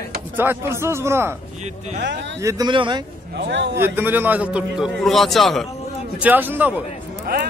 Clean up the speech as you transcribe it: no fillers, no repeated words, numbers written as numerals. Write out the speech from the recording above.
Necha aytib tursiz buni? 7 million, ay? 7 million aytilib turibdi. Urg'ochi axir. Necha yoshida bu?